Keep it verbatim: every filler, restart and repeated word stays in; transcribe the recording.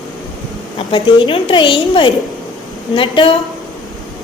അപ്പത്തേനും train വരും. എന്നിട്ടോ?